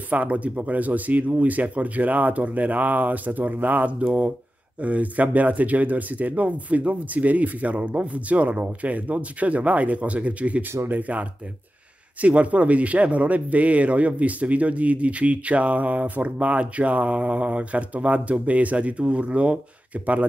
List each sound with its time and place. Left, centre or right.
0.1 s speech: right